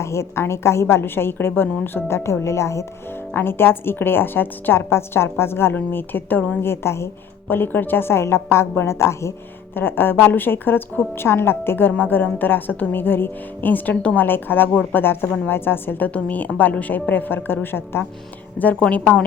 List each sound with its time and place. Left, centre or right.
0.0 s a woman's voice: left
2.0 s a woman's voice: left
3.3 s a woman's voice: left
6.6 s a woman's voice: left
7.4 s a woman's voice: left
9.7 s a woman's voice: left
13.9 s a woman's voice: centre
14.2 s a woman's voice: left
14.7 s a woman's voice: left
15.0 s a woman's voice: left
18.6 s a woman's voice: left